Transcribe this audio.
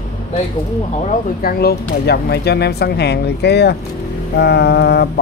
Đây cũng hổ đấu tự căng luôn, mà dòng này cho anh em săn hàng thì cái.